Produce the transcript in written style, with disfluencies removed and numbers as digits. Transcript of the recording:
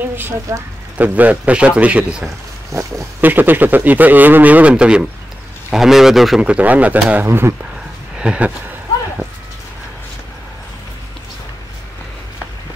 तद् पश्चात् वदिष्यति सः। तिष्ठ तिष्ठ, इत एवमेव गन्तव्यम्। अहमेव दोषं कृतवान्, अतः अहं।